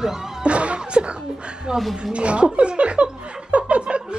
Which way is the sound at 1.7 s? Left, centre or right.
Right.